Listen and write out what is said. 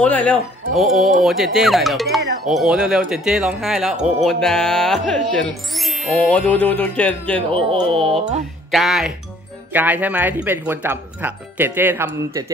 หน่อยเร็วโอโอโอเจเจหน่อยเร็วโอโอเร็วเร็วเจเจร้องไห้แล้วโอโอนะเจนโอโอดูดูดูเจนเจนโอโอ กาย กายใช่ไหมที่เป็นคนจับเจเจทำเจเจ